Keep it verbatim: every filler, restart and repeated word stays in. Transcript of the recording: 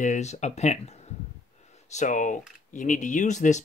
Is a pin. So you need to use this.